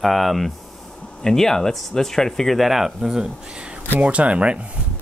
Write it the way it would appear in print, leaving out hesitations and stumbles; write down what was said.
And yeah, let's try to figure that out. One more time, right?